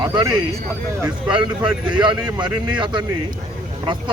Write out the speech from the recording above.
అతని డిస్క్వాలిఫైడ్ చేయాలి. మరిన్ని అతన్ని ప్రస్తుత.